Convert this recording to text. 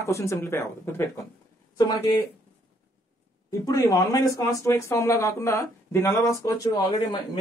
Question simplify అవ్వదు, గుర్తుపెట్టుకోండి. So మనకి ఇప్పుడు ఈ 1 minus cos 2x formula కాకుండా దీన్ని ఎలా రాసుకోవచ్చు? ఆల్రెడీ.